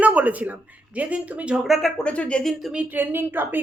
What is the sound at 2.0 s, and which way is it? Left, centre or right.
Speech, left.